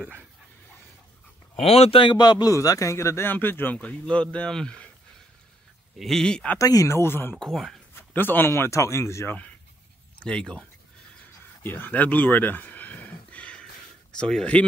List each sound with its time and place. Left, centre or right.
2.0 s a man's voice: left
2.5 s speech: left
3.7 s speech: centre
5.9 s speech: centre
6.6 s speech: left
7.3 s speech: centre
8.1 s speech: left
10.1 s speech: centre
11.6 s a sound: left
14.1 s speech: centre